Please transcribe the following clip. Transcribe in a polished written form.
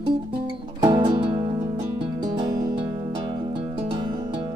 (no speech)